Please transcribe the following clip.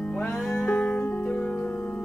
1 through.